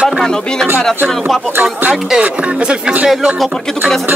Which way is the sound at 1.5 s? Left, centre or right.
Right.